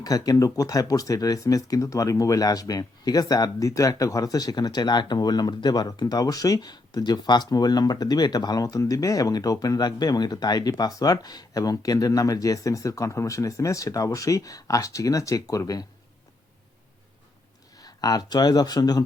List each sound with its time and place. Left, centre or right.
0.0 s speech: left
17.7 s speech: left